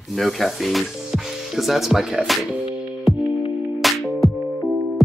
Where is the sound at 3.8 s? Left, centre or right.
Centre.